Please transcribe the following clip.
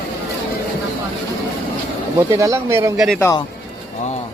Buti na lang merong ganito. Oh.